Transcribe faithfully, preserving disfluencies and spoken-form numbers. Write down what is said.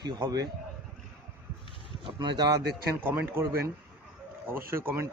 কি হবে। আপনারা যারা দেখছেন কমেন্ট করবেন, অবশ্যই কমেন্ট।